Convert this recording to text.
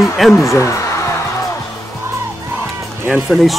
The end zone. Anthony.